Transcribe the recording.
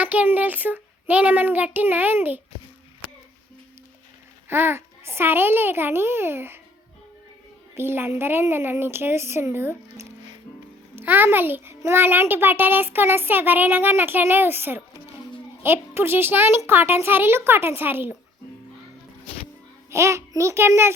నాకేం తెలుసు, నేనేమన్నా కట్టినా ఏంది? సరేలే కానీ వీళ్ళందరేంది నన్ను ఇట్లా చూస్తుండు? మళ్ళీ నువ్వు అలాంటి బట్టలు వేసుకొని వస్తే ఎవరైనా కానీ అట్లనే చూస్తారు. ఎప్పుడు చూసినా నీకు కాటన్ శారీలు కాటన్ శారీలు. ఏ నీకేం తెలుసు?